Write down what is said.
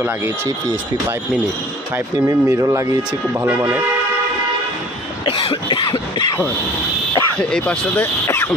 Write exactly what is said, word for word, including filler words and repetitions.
লাগিয়েছি P S P five mini five mm mirror লাগিয়েছি, খুব ভালো মানের। এই পাশটাতে।